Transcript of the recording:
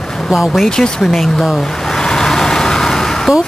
while wages remain low. Both